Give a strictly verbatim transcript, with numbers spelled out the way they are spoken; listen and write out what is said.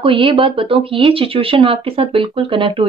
आपको ये बात बताऊं कि ये सिचुएशन आपके साथ बिल्कुल कनेक्ट हुई।